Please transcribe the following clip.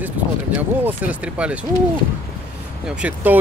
Здесь посмотрим, у меня волосы растрепались. У-у-у. Я вообще.